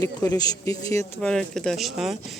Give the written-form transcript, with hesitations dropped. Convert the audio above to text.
Kuruş bir fiyatı var arkadaşlar.